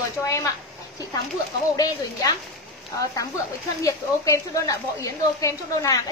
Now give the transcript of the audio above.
Cho em ạ. Chị Thắm Vượng có màu đen rồi nhỉ? Thắm Vượng với thân nhiệt rồi ok em chốt đơn ạ. Võ Yến rồi ok em chốt đơn hàng.